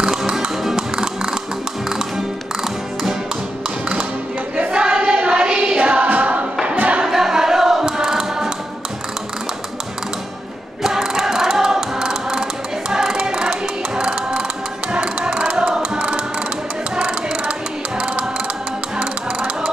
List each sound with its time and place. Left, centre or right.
0.0 s music: centre
4.6 s choir: right
6.0 s music: right
7.1 s choir: centre
10.8 s choir: centre
12.9 s music: centre